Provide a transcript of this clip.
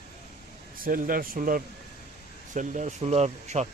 Seller sular, seller sular.